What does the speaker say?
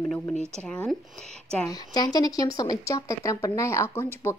មនុស្សម្នាច្រើន។ ចាអញ្ចឹងខ្ញុំសូមបញ្ចប់តែត្រឹមប៉ុណ្ណេះ។ អរគុណចំពោះ